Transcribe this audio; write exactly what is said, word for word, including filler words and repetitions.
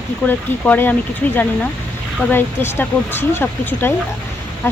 কী করে কী করে আমি কিছুই জানি না, তবে চেষ্টা করছি সব কিছুটাই।